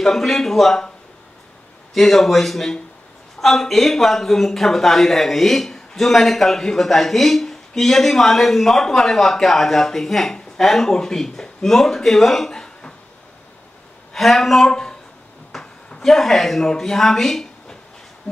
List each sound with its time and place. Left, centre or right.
0.0 s a man's voice: centre
2.0 s a man's voice: centre
14.1 s a man's voice: centre
15.6 s a sound: centre
16.1 s a man's voice: centre